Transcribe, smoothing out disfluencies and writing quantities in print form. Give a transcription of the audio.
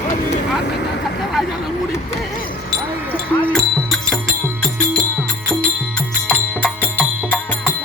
அந்த சக்கராஜால முடித்து.